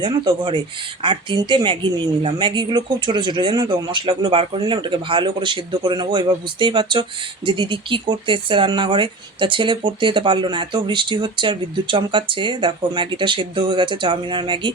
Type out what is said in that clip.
জানো তো ঘরে। আর তিনটে ম্যাগি নিয়ে নিলাম। ম্যাগিগুলো খুব ছোটো ছোটো জানো তো, মশলাগুলো বার করে নিলাম, ওটাকে ভালো করে সেদ্ধ করে নেবো। এবার বুঝতেই পারছো যে দিদি কী করতে এসছে রান্নাঘরে। তা ছেলে পড়তে যেতে পারলো না, এত বৃষ্টি হচ্ছে আর বিদ্যুৎ চমকাচ্ছে। দেখো ম্যাগিটা সেদ্ধ হয়ে গেছে, চাউমিন আর ম্যাগি।